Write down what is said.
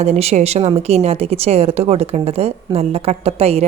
അതിനുശേഷം നമുക്ക് ഇതിനകത്തേക്ക് ചേർത്ത് കൊടുക്കേണ്ടത് നല്ല കട്ട തൈര്.